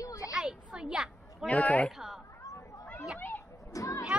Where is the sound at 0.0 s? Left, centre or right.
Left.